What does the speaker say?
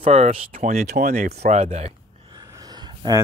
1st, 2020, Friday. And